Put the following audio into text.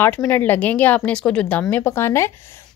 8 minute लगेंगे आपने इसको जो दम में पकाना है।